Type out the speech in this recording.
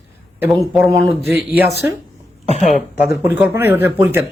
এবং পরমাণুর যে আছে তাদের পরিকল্পনা, এটা পরিত্যাগ।